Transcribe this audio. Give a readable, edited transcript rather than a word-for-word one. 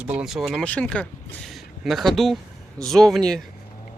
Збалансована машинка. На ходу, зовні.